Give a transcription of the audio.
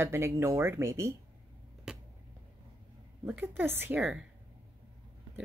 Have been ignored, maybe. Look at this here.